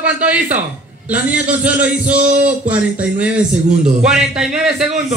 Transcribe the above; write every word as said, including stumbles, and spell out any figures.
¿Cuánto hizo? La niña Consuelo hizo cuarenta y nueve segundos. cuarenta y nueve segundos.